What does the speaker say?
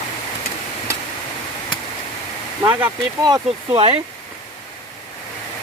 มากับปีโป้สุดสวย